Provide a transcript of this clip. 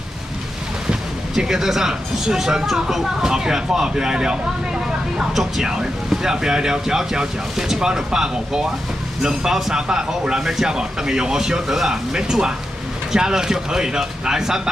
这叫做啥？四神猪肚，后壁看后壁的料，足嚼的，这后壁的料嚼嚼嚼，这一包就150块啊，两包300块，有人欲食无？当去用乌烧桌啊，毋免煮啊，加热就可以了。来300。